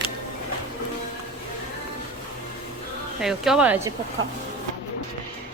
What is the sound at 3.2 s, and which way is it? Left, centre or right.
Speech, centre.